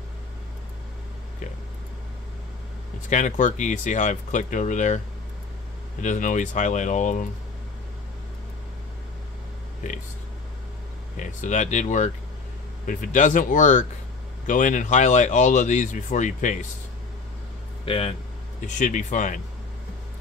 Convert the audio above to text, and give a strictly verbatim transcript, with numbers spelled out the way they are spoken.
Okay. It's kinda quirky. You see how I've clicked over there? It doesn't always highlight all of them. Paste. Okay, so that did work. But if it doesn't work, go in and highlight all of these before you paste. Then it should be fine.